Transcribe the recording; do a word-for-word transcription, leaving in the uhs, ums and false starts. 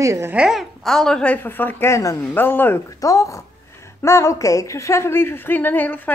Hè? Alles even verkennen. Wel leuk, toch? Maar oké, ik zou zeggen, lieve vrienden, een hele fijne.